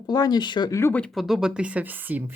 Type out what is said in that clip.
Плані, що любить подобатися всім.